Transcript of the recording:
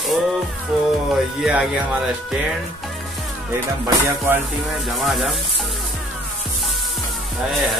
ओहो, ये आ गया हमारा स्टैंड, एकदम बढ़िया क्वालिटी में, झमाझम।